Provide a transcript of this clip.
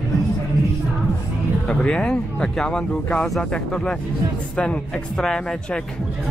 Dobrý den, tak já vám jdu ukázat, jak tohle ten extrémeček.